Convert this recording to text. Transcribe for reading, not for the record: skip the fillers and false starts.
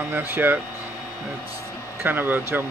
On this yet. It's kind of a jumble.